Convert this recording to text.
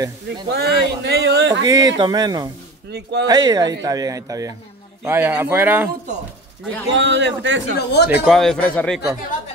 Licuado de guineo, Un poquito menos. Licuado. Ahí está bien, ahí está bien. Vaya, afuera. Licuado de fresa. Licuado de fresa rico.